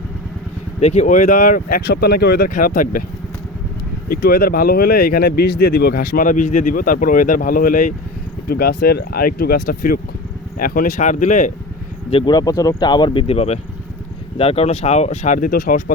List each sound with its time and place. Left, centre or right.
0.8 s speech: left
4.1 s speech: left
12.1 s speech: centre; by 15.8 s left